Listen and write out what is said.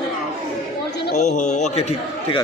ওহো, ওকে, ঠিক ঠিক আছে।